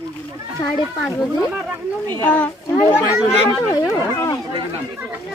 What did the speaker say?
5:30 बजे। 5:30 बजे।